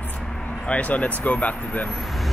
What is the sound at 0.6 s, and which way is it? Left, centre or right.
Speech, left.